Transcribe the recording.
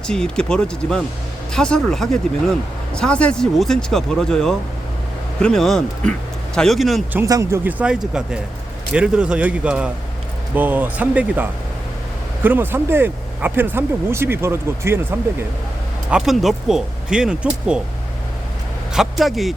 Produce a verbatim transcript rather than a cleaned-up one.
이렇게 벌어지지만 타설을 하게 되면은 사 센티미터, 오 센티미터가 벌어져요. 그러면 자, 여기는 정상적인 사이즈가 돼. 예를 들어서 여기가 뭐 삼백이다. 그러면 삼백, 앞에는 삼백오십이 벌어지고 뒤에는 삼백이에요. 앞은 넓고 뒤에는 좁고 갑자기.